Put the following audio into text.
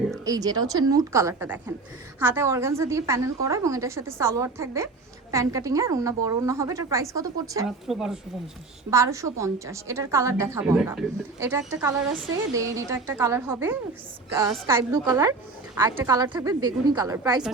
এই যেটা হচ্ছে নুট কালারটা দেখেন, হাতে অর্গানজা দিয়ে প্যানেল করা এবং এটার সাথে সালোয়ার থাকবে প্যান্ট কাটিং এর, ওড়না বড় ওড়না হবে। এটার প্রাইস কত পড়ছে? মাত্র 1250। 1250। এটার কালার দেখাবো আমরা। এটা একটা কালার আছে, দেন এটা একটা কালার হবে sky blue colour, আর একটা কালার থাকবে বেগুনি কালার। প্রাইস।